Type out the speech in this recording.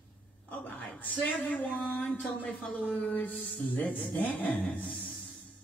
Alright, so everyone, tell my followers, let's dance.